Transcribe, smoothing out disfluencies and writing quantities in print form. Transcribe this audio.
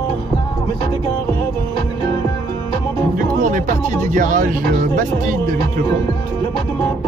Donc, du coup, on est parti du garage Bastide de Vic-le-Comte.